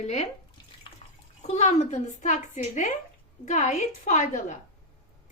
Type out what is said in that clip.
Kullanmadığınız takdirde gayet faydalı.